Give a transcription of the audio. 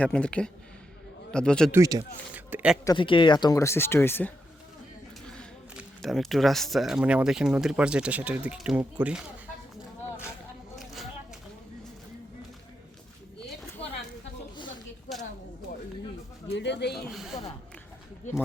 আপনাদেরকে রাত বাজে 2টা, তো একটা থেকে এই আতঙ্কটা সৃষ্টি হয়েছে। তো আমি একটু রাস্তা মানে আমাদের এখানে নদীর পাড় যেটা সেটার দিকে একটু মুভ করি।